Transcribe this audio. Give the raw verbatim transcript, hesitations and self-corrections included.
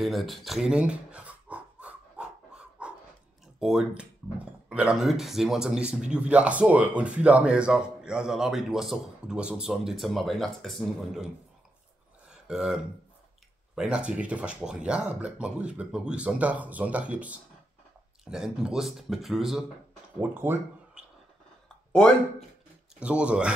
Training. Und wenn ihr mögt, sehen wir uns im nächsten Video wieder. Ach so, und viele haben ja gesagt, ja Salabi, du hast doch, du hast uns doch im Dezember Weihnachtsessen und, und ähm, Weihnachtsgerichte versprochen. Ja, bleibt mal ruhig, bleibt mal ruhig. Sonntag, Sonntag gibt's eine Entenbrust mit Klöße, Rotkohl und Soße.